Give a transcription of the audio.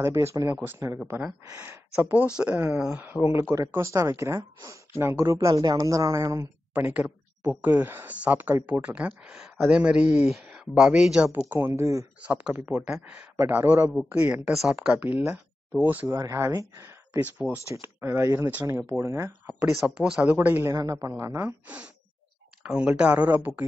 அதை பேஸ் பண்ணி தான் கொஸ்டின் எடுக்க போகிறேன். சப்போஸ் உங்களுக்கு ஒரு ரெக்வஸ்ட்டாக வைக்கிறேன். நான் குரூப்பில் already அனந்தநாராயணம் Panicker book soft copy போட்டிருக்கேன். அதேமாதிரி பவேஜா புக்கும் வந்து சாஃப்ட் காப்பி போட்டேன். பட் அரோரா புக்கு என்கிட்ட சாஃப்ட் காப்பி இல்லை. Those you are having please post it. ஏதாவது இருந்துச்சுன்னா நீங்கள் போடுங்க. அப்படி சப்போஸ் அது கூட இல்லைன்னா என்ன பண்ணலான்னா, உங்கள்கிட்ட அரோரா புக்கு